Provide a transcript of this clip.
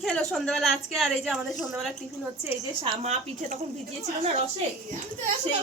খেলো সন্ধ্যাবেলা আজকে। আর এই যে আমাদের সন্ধ্যাবেলা টিফিন হচ্ছে, এই যে মা পিঠে তখন ভিজিয়েছিল না রসে, সেই।